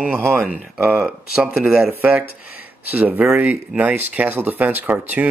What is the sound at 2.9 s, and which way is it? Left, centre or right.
Speech, right.